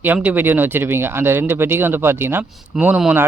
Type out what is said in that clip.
Empty பெட்டி ஒன்று வச்சுருப்பீங்க. அந்த ரெண்டு பெட்டிக்கு வந்து பார்த்தீங்கன்னா 3 3.